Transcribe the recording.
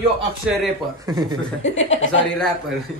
Yo Akshay rapper, sorry, rapper.